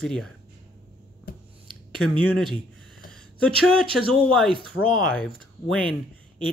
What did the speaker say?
Video. Community. The church has always thrived when it